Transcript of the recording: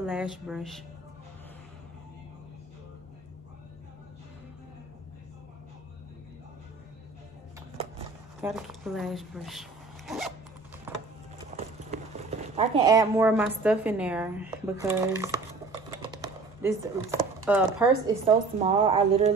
Lash brush. Gotta keep a lash brush. I can add more of my stuff in there because this purse is so small. I literally